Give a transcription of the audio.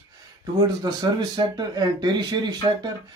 towards the service sector and tertiary sector.